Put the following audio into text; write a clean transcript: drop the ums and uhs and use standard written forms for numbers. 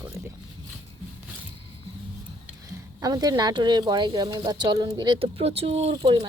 করে দিই। আমাদের নাটোরের বড়াইগ্রামে বা চলন বিলে তো প্রচুর পরিমাণ।